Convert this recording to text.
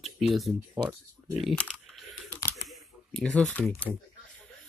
To be in part 3. Eso sí.